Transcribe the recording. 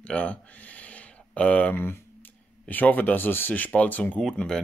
Ja. Ich hoffe, dass es sich bald zum Guten wendet.